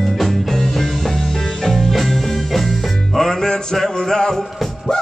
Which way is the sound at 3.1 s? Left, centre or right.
Centre.